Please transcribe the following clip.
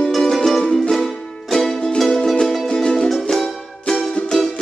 (no speech)